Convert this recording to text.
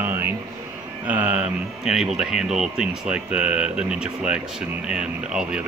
And able to handle things like the NinjaFlex and all the other